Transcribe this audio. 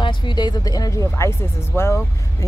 Last few days of the energy of Isis as well.